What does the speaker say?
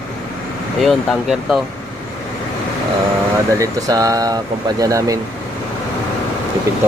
Ayun, tanker to. Dalhin to sa kumpanya namin. Pipintura.